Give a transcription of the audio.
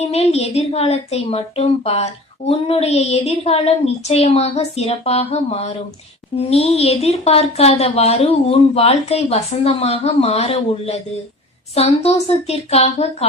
இனிமேல் எதிர்காலத்தை மட்டும் பார். உன்னுடைய எதிர்காலம் நிச்சயமாக சிறப்பாக மாறும். நீ எதிர்பார்க்காதவாறு உன் வாழ்க்கை வசந்தமாக மாற உள்ளது. சந்தோஷத்திற்காக.